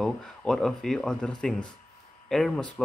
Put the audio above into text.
Or a few other things. Air must flow.